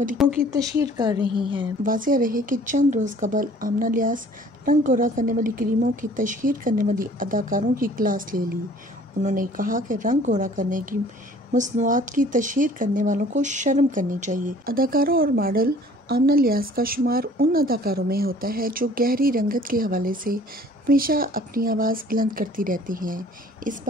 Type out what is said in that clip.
की तशहीर कर रही हैं। वाज़ेह रहे कि चंद रोज़ कबल आमना इलियास रंग गोरा करने वाली क्रीमों की तशहीर करने वाली अदाकारों की क्लास ले ली। उन्होंने कहा कि रंग गोरा करने की मसनूआत की तशहीर करने वालों को शर्म करनी चाहिए। अदाकारा और मॉडल आमना इलियास का शुमार उन अदाकारों में होता है जो गहरी रंगत के हवाले से हमेशा अपनी आवाज़ बुलंद करती रहती हैं। इस।